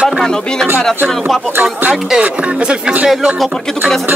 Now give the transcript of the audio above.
Hermano, vine para hacer el guapo on track, Es el freestyle loco, ¿por qué tú quieres hacer?